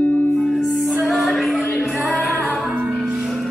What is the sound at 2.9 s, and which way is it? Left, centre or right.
Music, centre.